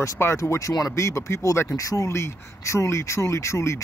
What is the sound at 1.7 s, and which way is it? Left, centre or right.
Speech, left.